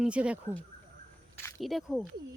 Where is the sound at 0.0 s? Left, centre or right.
Centre.